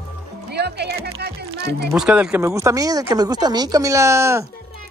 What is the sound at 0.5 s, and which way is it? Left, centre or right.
Music, right.